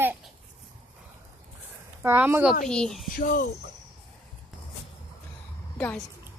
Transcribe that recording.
Alright, I'm gonna go pee. Joke. Guys.